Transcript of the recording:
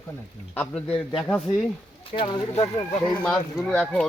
আপনাদের দেখাচ্ছি। সেই মাছগুলো এখন।